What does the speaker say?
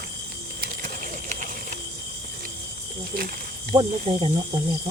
วนมาใส่กันเนาะตอนแรกเนาะ